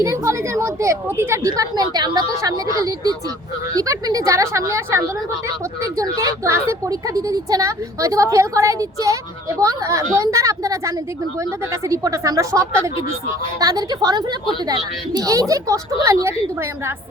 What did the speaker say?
Eden কলেজের মধ্যে প্রতিটা ডিপার্টমেন্টে আমরা তো সামনে থেকে লিড দিচ্ছি, ডিপার্টমেন্টে যারা সামনে আসে আন্দোলন করতে প্রত্যেকজনকে ক্লাসে পরীক্ষা দিতে দিচ্ছে না, হয়তোবা ফেল করাই দিচ্ছে। এবং গোয়েন্দারা আপনারা জানেন, দেখবেন গোয়েন্দাদের কাছে রিপোর্ট আছে, আমরা সব তাদেরকে দিচ্ছি, তাদেরকে form fill up করতে দেয় না। তো এই যে কষ্টগুলো নিয়ে কিন্তু ভাই আমরা আসছি।